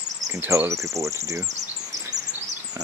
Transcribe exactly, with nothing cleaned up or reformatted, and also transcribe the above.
can tell other people what to do.